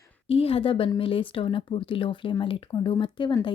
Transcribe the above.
ಈ ಹದ ಬಂದಮೇಲೆ ಸ್ಟವ್ನ ಪೂರ್ತಿ ಲೋ ಫ್ಲೇಮಲ್ಲಿ ಇಟ್ಕೊಂಡು ಮತ್ತೆ ಒಂದು